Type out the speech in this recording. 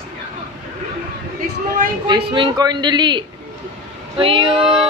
Taste mo nga yung corn. Taste mo yung corn, dali. Ayun.